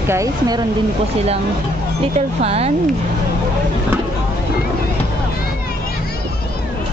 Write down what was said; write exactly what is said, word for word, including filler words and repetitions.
Guys, meron din po silang little fun.